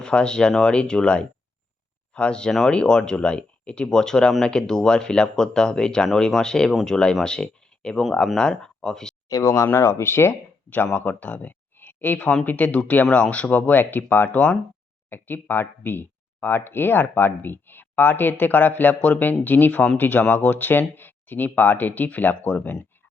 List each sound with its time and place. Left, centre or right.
0.0 s speech: centre
9.4 s speech: left
10.9 s speech: left
14.3 s speech: left
15.1 s speech: left